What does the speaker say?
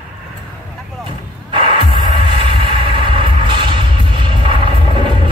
(no speech)